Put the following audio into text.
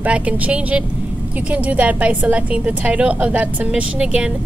Back and change it, you can do that by selecting the title of that submission again.